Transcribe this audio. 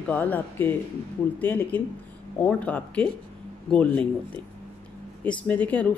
गाल आपके फूलते हैं लेकिन ओंठ आपके गोल नहीं होते। इसमें देखें।